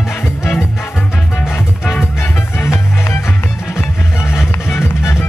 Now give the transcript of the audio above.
(no speech)